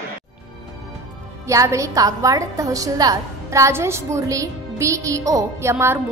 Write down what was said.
यावेळी कागवाड तहसीलदार Rajesh बुर्ली, BEO MR.